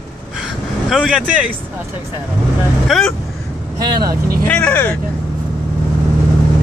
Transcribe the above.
Who we got text? I text Hannah. Okay. Who? Hannah, can you hear me? Hannah who?